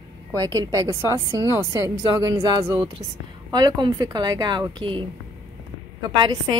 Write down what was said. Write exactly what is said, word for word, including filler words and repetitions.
Como é que ele pega só assim, ó, sem desorganizar as outras. Olha como fica legal aqui. Fica parecendo.